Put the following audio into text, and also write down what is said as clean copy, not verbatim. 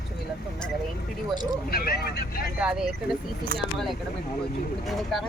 వీళ్ళంతా ఉన్నారు కదా, ఎంపీడీ అంటే అదే ఎక్కడ సీసీ కెమెరాలు ఎక్కడ పెట్టుకోవచ్చు. ఇప్పుడు దీని కరెంట్.